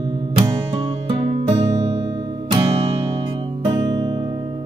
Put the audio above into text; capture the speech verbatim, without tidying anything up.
(no speech)